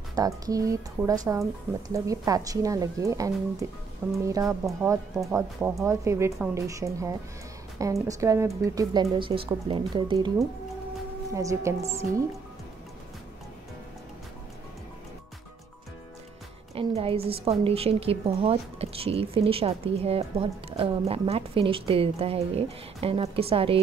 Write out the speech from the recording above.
ताकि थोड़ा सा मतलब ये पैची ना लगे। एंड मेरा बहुत बहुत बहुत फेवरेट फाउंडेशन है। एंड उसके बाद मैं ब्यूटी ब्लेंडर से इसको ब्लेंड कर दे रही हूँ, as you can see. And guys, इस फाउंडेशन की बहुत अच्छी फिनिश आती है, बहुत मैट फिनिश दे देता है ये। एंड आपके सारे